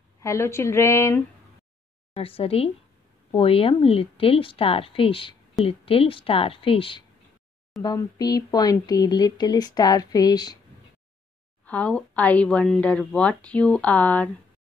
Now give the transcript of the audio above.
Hello children. Nursery poem Little Starfish. Little Starfish. Bumpy pointy little starfish, how I wonder what you are.